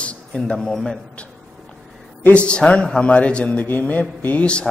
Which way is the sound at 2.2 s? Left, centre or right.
Centre.